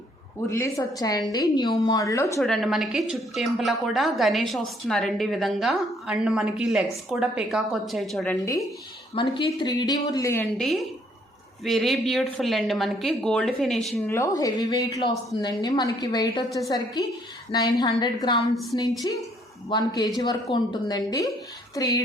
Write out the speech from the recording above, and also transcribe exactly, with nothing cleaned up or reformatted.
ఉర్లీస్ వచ్చాయండి న్యూ మోడల్లో. చూడండి, మనకి చుట్టెంపులా కూడా గణేష్ వస్తున్నారండి ఈ విధంగా. అండ్ మనకి లెగ్స్ కూడా పికాక్ వచ్చాయి చూడండి. మనకి త్రీ డి ఉర్లి అండి, వెరీ బ్యూటిఫుల్ అండి. మనకి గోల్డ్ ఫినిషింగ్లో హెవీ వెయిట్లో వస్తుందండి. మనకి వెయిట్ వచ్చేసరికి nine hundred grams నుంచి వన్ కేజీ వరకు ఉంటుందండి. త్రీ.